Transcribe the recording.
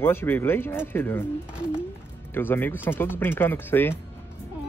Gosta de Beyblade, né, filho? Uhum. Teus amigos estão todos brincando com isso aí. É.